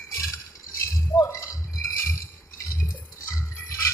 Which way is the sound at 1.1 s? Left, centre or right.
Left.